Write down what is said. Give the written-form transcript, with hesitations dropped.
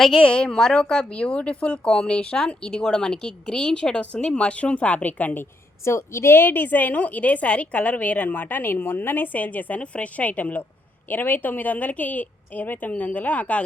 అలాగే మరొక beautiful combination, ఇది కూడా మనకి గ్రీన్ షేడ్ వస్తుంది, మష్రూమ్ ఫ్యాబ్రిక్ అండి. సో ఇదే డిజైను, ఇదే శారీ, కలర్ వేరనమాట. నేను మొన్ననే సేల్ చేశాను ఫ్రెష్ ఐటెంలో 2900కి, 2900 కాదు.